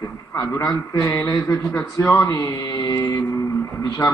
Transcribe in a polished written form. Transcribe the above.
Ma durante le esercitazioni, diciamo.